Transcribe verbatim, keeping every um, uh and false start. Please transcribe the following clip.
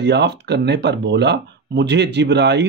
दरियाफ्त करने पर बोला, मुझे जिब्राइल।